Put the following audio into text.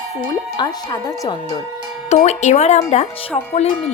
ফুল আর সাদা চন্দন। তো এবার আমরা সকলে মিলে।